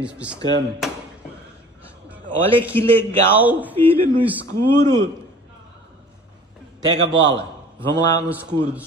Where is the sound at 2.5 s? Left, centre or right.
Centre.